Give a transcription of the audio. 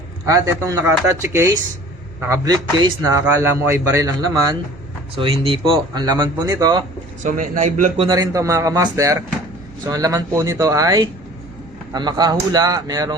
At itong naka-attach case, naka-briefcase na akala mo ay baril ang laman. So hindi po, ang laman po nito. So na-vlog ko na rin to mga kamaster. So ang laman po nito ay, ang makahula, merong